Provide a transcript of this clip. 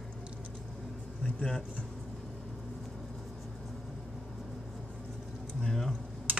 Like that. Now.